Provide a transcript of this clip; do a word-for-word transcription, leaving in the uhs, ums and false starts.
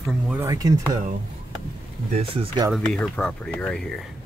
From what I can tell, this has gotta be her property right here.